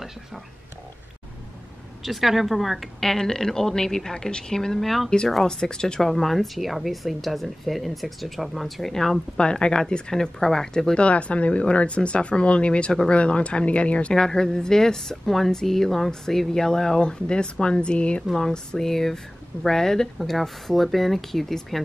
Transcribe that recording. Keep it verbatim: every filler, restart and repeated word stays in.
Delicious. Just got home from work and an Old Navy package came in the mail. These are all six to twelve months. She obviously doesn't fit in six to twelve months right now, but I got these kind of proactively. The last time that we ordered some stuff from Old Navy, it took a really long time to get here. I got her this onesie long sleeve yellow, this onesie long sleeve red. Look at how flippin' cute these pants